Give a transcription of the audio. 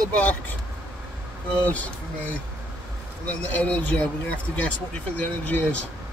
The back first for me, and then the energy. We're going to have to guess, what do you think the energy is?